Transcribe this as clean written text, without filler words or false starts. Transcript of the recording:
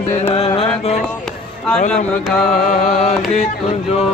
رهندو علم غازي تنهنجو.